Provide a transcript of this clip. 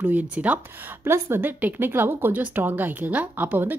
Fluency தான். Plus வந்து டெக்னிக்கலாகவும் கொஞ்சம் ஸ்ட்ராங்காக ஆகிக்கோங்க. அப்போ வந்து